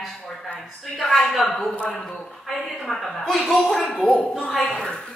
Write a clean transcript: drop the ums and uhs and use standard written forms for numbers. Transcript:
Four times. Tuwing kakain ka, go ka ng go. Kaya hindi ka tumataba. Hoy, go ka ng go! Nung hyper.